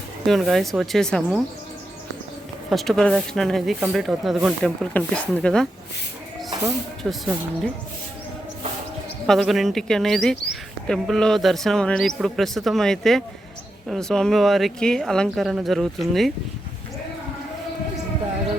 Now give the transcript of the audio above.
ఇదిగోండి గాయస్, వచ్చేసాము. ఫస్ట్ ప్రదక్షిణ అనేది కంప్లీట్ అవుతుంది. అదిగోండి టెంపుల్ కనిపిస్తుంది కదా. సో చూస్తుండండి, 11ంటికి అనేది టెంపుల్లో దర్శనం అనేది. ఇప్పుడు ప్రస్తుతం అయితే స్వామివారికి అలంకరణ జరుగుతుంది.